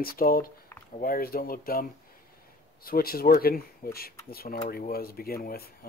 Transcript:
Installed. Our wires don't look dumb. Switch is working, which this one already was to begin with.